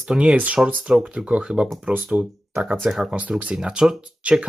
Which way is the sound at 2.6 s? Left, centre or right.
Right.